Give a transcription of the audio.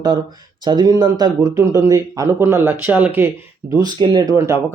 చదివిందంతా గుర్తుంటుంది. అనుకున్న లక్ష్యాలకి దూసుకెళ్ళేటువంటి అవకాశం.